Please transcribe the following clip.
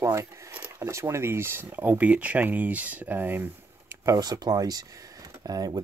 And it's one of these, albeit Chinese, power supplies with